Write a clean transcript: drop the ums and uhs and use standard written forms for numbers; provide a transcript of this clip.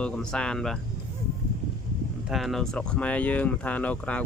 កំសាន្តបាទមិនថានៅស្រុកខ្មែរយើងមិនថានៅក្រៅ។